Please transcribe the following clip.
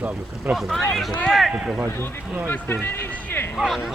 Proszę bardzo, wyprowadził. No i chuj.